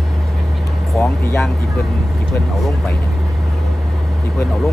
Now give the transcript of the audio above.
ของที่อย่างที่เพิ่นเอาลงไปเนี่ย ที่เพิ่นเอาลง